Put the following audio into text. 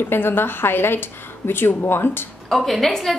Depends on the highlight which you want. Okay, next let's